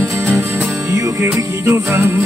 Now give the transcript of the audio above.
行け力道山。